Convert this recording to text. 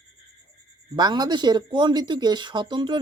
বাংলাদেশের কোন ঋতুকে স্বতন্ত্র